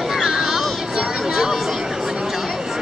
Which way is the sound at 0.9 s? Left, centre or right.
Centre.